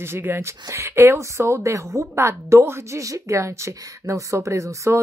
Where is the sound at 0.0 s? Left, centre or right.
Right.